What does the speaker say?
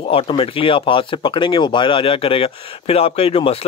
Automatically आप हाथ से पकड़ेंगे वो बाहर आ जाया करेगा। फिर आपका ये जो मसला।